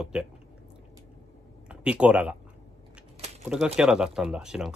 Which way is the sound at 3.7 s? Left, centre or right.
Centre.